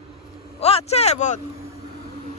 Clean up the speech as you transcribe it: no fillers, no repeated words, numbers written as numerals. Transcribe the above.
वो अच्छा है बहुत।